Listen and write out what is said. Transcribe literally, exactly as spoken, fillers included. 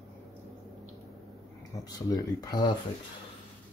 Absolutely perfect.